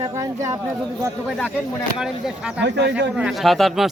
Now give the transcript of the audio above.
মনে করেন যে আপনি যদি যত্ন করে রাখেন, মনে করেন যে 7-8 মাস এখনো রাখা। 7-8 মাস।